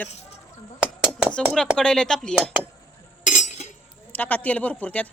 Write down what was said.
कसं उरक कढईला तापली या. टाका तेल भरपूर त्यात.